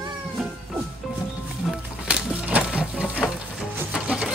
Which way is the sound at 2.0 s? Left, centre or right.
Right.